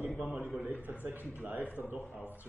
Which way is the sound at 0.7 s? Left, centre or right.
Right.